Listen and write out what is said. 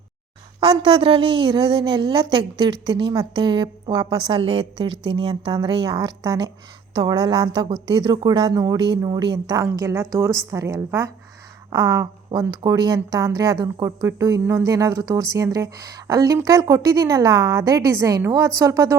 ಅಂಥದ್ರಲ್ಲಿ ಇರೋದನ್ನೆಲ್ಲ ತೆಗೆದಿಡ್ತೀನಿ, ಮತ್ತು ವಾಪಸ್ ಅಲ್ಲೇ ಎತ್ತಿಡ್ತೀನಿ ಅಂತಂದರೆ ಯಾರು ತಾನೇ ತೊಗೊಳಲ್ಲ ಅಂತ ಗೊತ್ತಿದ್ದರೂ ಕೂಡ ನೋಡಿ ನೋಡಿ ಅಂತ ಹಂಗೆಲ್ಲ ತೋರಿಸ್ತಾರೆ ಅಲ್ವಾ. ಒಂದು ಕೊಡಿ ಅಂತ ಅಂದರೆ ಅದನ್ನು ಕೊಟ್ಬಿಟ್ಟು ಇನ್ನೊಂದೇನಾದರೂ ತೋರಿಸಿ ಅಂದರೆ, ಅಲ್ಲಿ ನಿಮ್ಮ ಕೈಲಿ ಕೊಟ್ಟಿದ್ದೀನಲ್ಲ ಅದೇ ಡಿಸೈನು, ಅದು ಸ್ವಲ್ಪ.